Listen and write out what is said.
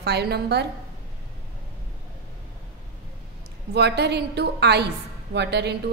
5 number. Water into ice. Water into